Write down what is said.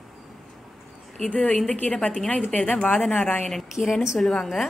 இந்த கீரை பார்த்தீங்கன்னா இது பேர் தான் வாதநாராயணன் கீரைன்னு சொல்லுவாங்க.